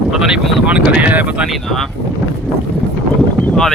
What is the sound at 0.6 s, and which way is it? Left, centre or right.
Speech, centre.